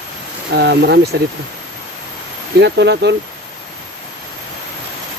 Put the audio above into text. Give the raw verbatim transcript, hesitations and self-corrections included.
Ah, marami sa dito. Ingat tol, ha, tol.